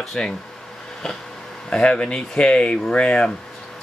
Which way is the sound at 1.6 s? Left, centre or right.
Centre.